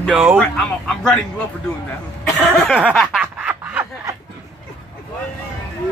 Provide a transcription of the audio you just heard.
No. I'm running you up for doing that.